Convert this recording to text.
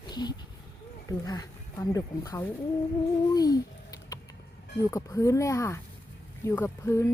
ดูค่ะ ความดกของเขาอุ้ย อยู่กับพื้นเลยค่ะ อยู่กับพื้น